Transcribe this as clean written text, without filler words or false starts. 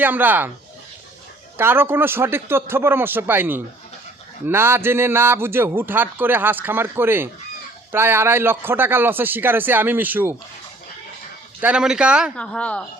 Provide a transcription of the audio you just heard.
আমরা কারো কোনো সঠিক তথ্য পরামর্শ পাইনি। না জেনে না বুঝে হুটহাট করে হাঁস খামার করে প্রায় 2.5 লক্ষ টাকা লসের শিকার হয়েছে আমি মিশু, তাই না মনিকা? হ্যাঁ।